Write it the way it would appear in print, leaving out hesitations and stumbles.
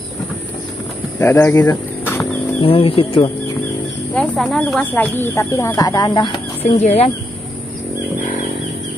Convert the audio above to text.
Tak ada lagi tu. Ini di situ. Guys, sana luas lagi tapi dengan keadaan dah senja kan.